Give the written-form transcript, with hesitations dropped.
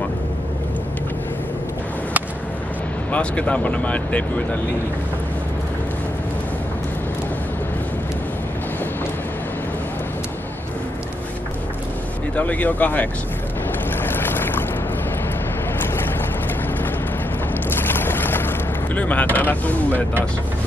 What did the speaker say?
Lasketaanpa nämä, ettei pyytä liikaa. Niitä olikin jo 8. Kylmähän täällä tulee taas.